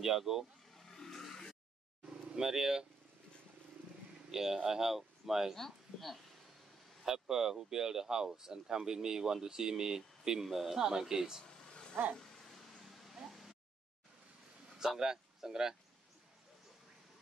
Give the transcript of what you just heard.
Jago. Maria, yeah, I have my helper who build a house and come with me, want to see me film monkeys. Sangra, Sangra.